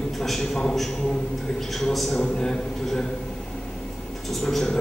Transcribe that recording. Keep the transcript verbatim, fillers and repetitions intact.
Našim fanouškům, kterých přišlo zase hodně, protože to, co jsme předvedli,